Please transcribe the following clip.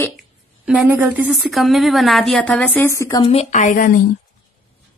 मैंने गलती से सिकम में भी बना दिया था, वैसे ये सिकम में आएगा नहीं।